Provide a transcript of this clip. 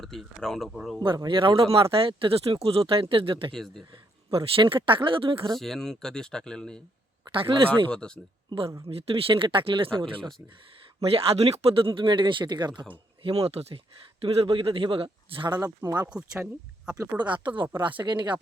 Round up. बरं, म्हणजे round up मारताय, त्याचंच तुम्ही कुजवताय आणि तेच देताय. तेच देत आहे. बरं, शेणखत टाकलं का तुम्ही खरं? शेण कधीच टाकलेलं नाही. मला टाकलेलंच नाही? आठवतच नाही. बरं, म्हणजे तुम्ही शेणखत टाकलेलंच नाही होतं. टाकलेलंच नाही. म्हणजे आधुनिक पद्धतीने तुम्ही या ठिकाणी शेती करता. हो. हे महत्त्वाचं आहे. तुम्ही जर बघितलं तर हे बघा, झाडाला माल खूप छान आहे. आपलं प्रोडक्ट आत्ताच वापरा, असं काही नाही की.